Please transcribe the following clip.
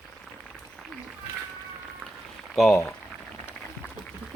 ก็